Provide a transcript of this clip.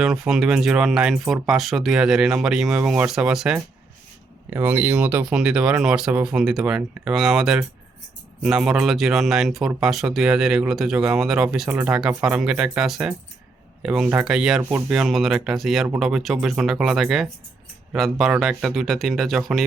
Phone দিবেন 01945002000, এই number imo এবং হোয়াটসঅ্যাপ আছে, এবং ইমোতেও ফোন দিতে পারেন, হোয়াটসঅ্যাপেও ফোন দিতে পারেন। এবং আমাদের নাম্বার হলো 01945002000, এগুলোতে যোগ। আমাদের অফিস হলো ঢাকা ফার্মগেট একটা আছে এবং ঢাকা এয়ারপোর্ট বিমানবন্দর একটা আছে। এয়ারপোর্ট অফিস 24 ঘন্টা খোলা থাকে, রাত 12টা 1টা 2টা 3টা যখনই।